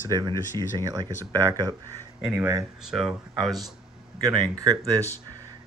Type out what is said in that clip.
And just using it like as a backup. Anyway, so I was gonna encrypt this.